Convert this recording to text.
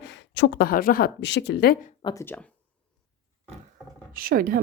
çok daha rahat bir şekilde atacağım. Şöyle hemen.